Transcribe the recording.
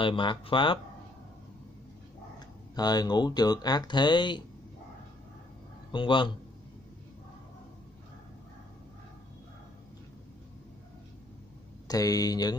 Mạt Pháp, thời ngũ trược ác thế, vân vân. Thì những